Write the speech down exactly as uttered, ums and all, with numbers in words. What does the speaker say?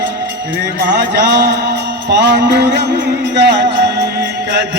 रे माझ्या पांडुरंगाची. कधी.